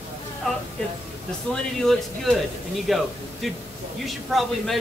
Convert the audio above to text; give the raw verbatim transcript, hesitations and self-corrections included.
Oh, it, the salinity looks good. And you go, dude, you should probably measure.